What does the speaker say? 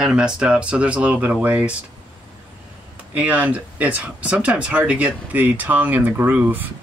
Kind of messed up, so there's a little bit of waste. And it's sometimes hard to get the tongue in the groove.